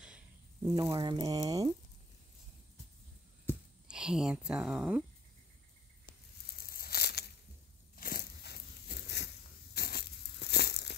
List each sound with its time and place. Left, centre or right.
0.0 s a sound: centre
0.7 s speech: centre
3.8 s speech: centre
6.6 s crumpling: left
7.9 s biting: left
9.8 s tearing: left